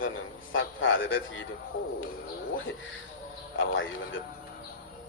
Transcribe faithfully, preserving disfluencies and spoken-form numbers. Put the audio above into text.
ซักผ้าแต่ละทีเนี่ยโอ้ย อะไรมันจะ